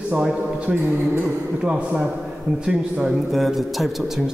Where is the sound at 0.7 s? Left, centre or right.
Centre.